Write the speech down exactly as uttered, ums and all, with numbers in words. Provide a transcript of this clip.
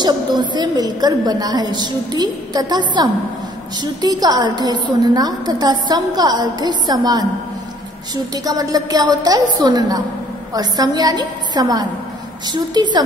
शब्दों से मिलकर बना है, श्रुति तथा सम। श्रुति का अर्थ है सुनना तथा सम का अर्थ है समान। श्रुति का मतलब क्या होता है? सुनना, और सम यानी समान। श्रुति सम।